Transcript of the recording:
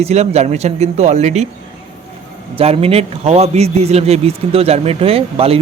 দিয়েছিলাম, জার্মিনেশন কিন্তু already germinate হওয়া বীজ দিয়েছিলাম, সেই বীজ কিন্তু জার্মিনেট হয়ে বালির।